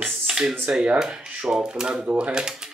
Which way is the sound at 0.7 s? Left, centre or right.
Centre.